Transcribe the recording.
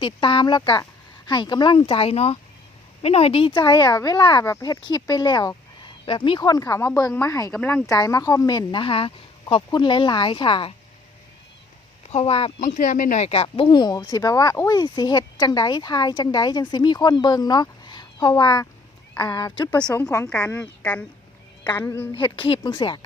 ติดตามแล้วก็ให้กำลังใจเนาะ แม่น้อยดีใจอ่ะ เวลาแบบเฮ็ดคลิปไปแล้ว แบบมีคนเข้ามาเบิ่งมาให้กำลังใจมาคอมเมนต์นะคะ ขอบคุณหลายๆค่ะ เพราะว่าบางเทื่อแม่น้อยก็บ่ฮู้สิแบบว่าอุ้ยสิเฮ็ดจั่งใดถ่ายจั่งใดจั่งสิมีคนเบิ่งเนาะเพราะว่า จุดประสงค์ของการเฮ็ดคลิปจั่งซี้